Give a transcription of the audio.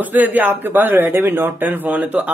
दोस्तों यदि आपके पास Redmi Note 10 phone है तो।